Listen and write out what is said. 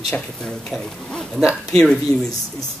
Check if they're okay. And that peer review is